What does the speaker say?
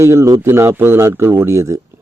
140 நாட்கள் ஓடியது.